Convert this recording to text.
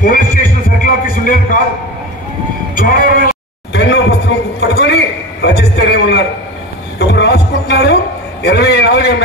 Police station circle office ఉండేది కాదు. Chodavaram pen పుస్తకం పట్టుకొని రచిస్తూనే ఉన్నారు. ఇప్పుడు రాసుకుంటున్నారు 24.